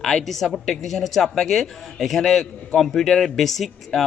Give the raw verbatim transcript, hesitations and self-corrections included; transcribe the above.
IT support technician হচ্ছে আপনাকে এখানে কম্পিউটারের বেসিক।